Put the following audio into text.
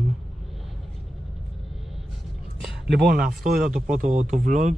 Λοιπόν, αυτό ήταν το πρώτο το vlog.